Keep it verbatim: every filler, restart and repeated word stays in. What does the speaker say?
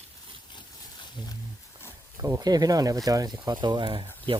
อืม ก็โอเคพี่น้องเดี๋ยวไปจอยสิขอตัวอ่าเกี่ยว